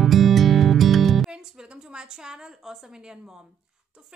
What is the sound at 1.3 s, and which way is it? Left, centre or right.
A woman's voice, centre.